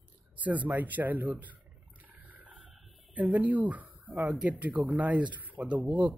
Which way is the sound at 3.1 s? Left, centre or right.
Right.